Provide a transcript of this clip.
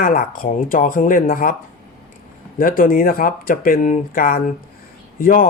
หลักของจอเครื่องเล่นนะครับ และตัวนี้นะครับจะเป็นการ ย่อ